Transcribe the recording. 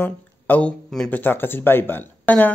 أو من بطاقة البايبال. أنا.